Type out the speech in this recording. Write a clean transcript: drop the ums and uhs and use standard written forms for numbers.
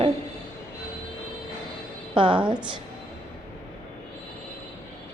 5।